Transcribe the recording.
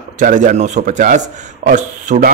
4950 और सूडान।